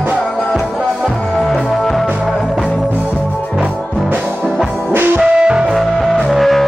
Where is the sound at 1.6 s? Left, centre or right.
Centre.